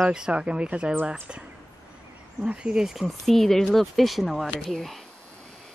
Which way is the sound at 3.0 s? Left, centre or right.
Centre.